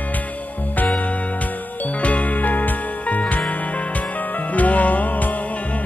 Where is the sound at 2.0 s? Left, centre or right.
Left.